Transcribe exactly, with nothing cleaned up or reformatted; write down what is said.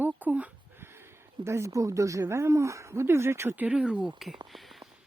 Року, дасть Бог, доживемо, буде вже чотири роки.